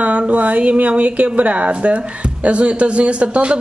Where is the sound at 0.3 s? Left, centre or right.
Right.